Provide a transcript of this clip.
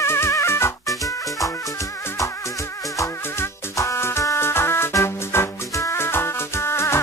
(no speech)